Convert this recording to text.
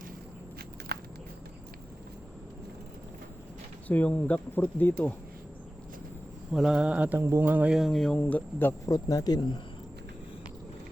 So yung jackfruit dito, wala atang bunga ngayon yung jackfruit natin.